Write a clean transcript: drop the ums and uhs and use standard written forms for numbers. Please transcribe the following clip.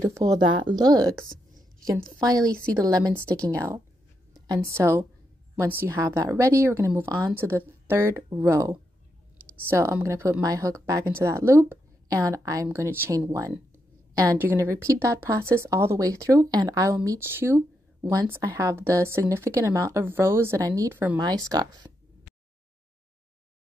Beautiful that looks. You can finally see the lemon sticking out. And so once you have that ready, we're going to move on to the third row. So I'm going to put my hook back into that loop and I'm going to chain one. And you're going to repeat that process all the way through, and I will meet you once I have the significant amount of rows that I need for my scarf.